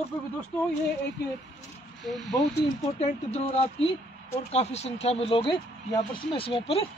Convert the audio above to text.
पे भी दोस्तों ये एक बहुत ही इम्पोर्टेंट धरोहर आपकी और काफ़ी संख्या में लोग यहाँ पर समय समय पर।